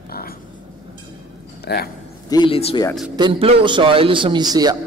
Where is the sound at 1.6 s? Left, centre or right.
Left.